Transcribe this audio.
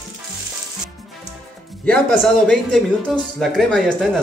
Ya han pasado 20 minutos, la crema ya está en las